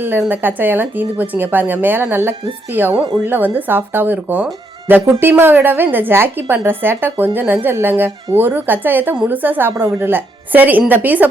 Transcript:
இருந்த கச்சாயெல்லாம் தீந்து போச்சுங்க. பாருங்க, மேலே நல்லா கிறிஸ்பியாகவும் உள்ளே வந்து சாஃப்டாகவும் இருக்கும். இந்த குட்டிமா விடவே இந்த ஜாக்கி பண்ணுற சேட்டை கொஞ்சம் நஞ்சம் இல்லைங்க. ஒரு கச்சாயத்தை முழுசாக சாப்பிட விடல. சரி, இந்த பீஸை.